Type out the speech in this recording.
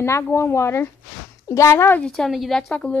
Not go in water. And guys, I was just telling you that's like a little.